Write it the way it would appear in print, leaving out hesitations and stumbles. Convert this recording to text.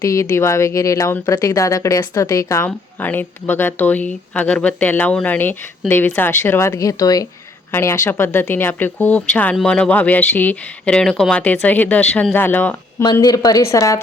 ती दिवा वगैरे लावून प्रतीक दादाकडे असतं ते काम. आणि बघा तोही अगरबत्त्या लावून आणि देवीचा आशीर्वाद घेतोय. आणि अशा पद्धतीने आपली खूप छान मनोभावी अशी रेणुकामातेचंही दर्शन झालं. मंदिर परिसरात.